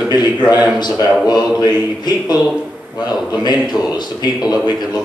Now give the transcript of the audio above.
The Billy Grahams of our worldly people, well, the mentors, the people that we can look